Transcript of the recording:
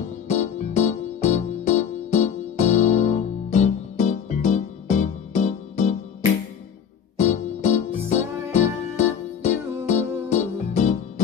Sorry I left you.